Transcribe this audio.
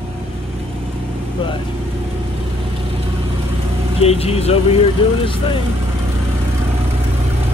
But JG's over here doing his thing.